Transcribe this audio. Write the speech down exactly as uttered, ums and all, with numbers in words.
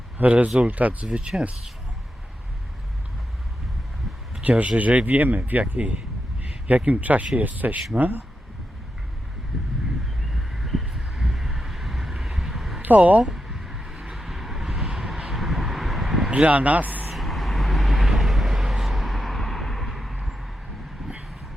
Rezultat zwycięstwa. Ponieważ jeżeli wiemy, w, jakiej, w jakim czasie jesteśmy, to dla nas.